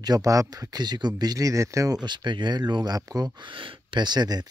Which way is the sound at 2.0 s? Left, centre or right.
Right.